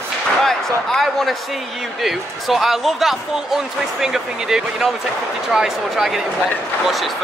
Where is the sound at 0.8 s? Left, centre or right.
Centre.